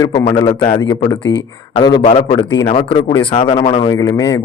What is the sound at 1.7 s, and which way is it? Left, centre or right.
Speech, centre.